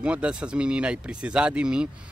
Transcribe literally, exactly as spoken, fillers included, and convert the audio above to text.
Alguma dessas meninas aí precisar de mim,